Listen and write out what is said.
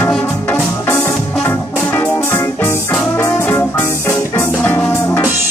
(no speech)